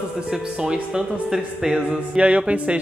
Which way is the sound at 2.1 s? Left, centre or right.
Right.